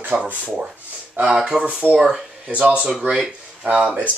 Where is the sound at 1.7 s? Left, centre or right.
Right.